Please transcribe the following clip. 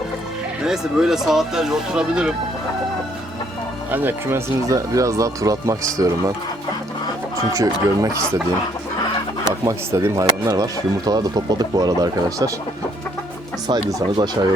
Neyse, böyle saatlerce oturabilirim. Ancak kümesimizde biraz daha tur atmak istiyorum ben. Çünkü görmek istediğim, bakmak istediğim hayvanlar var. Yumurtaları da topladık bu arada arkadaşlar. Saydıysanız aşağıya.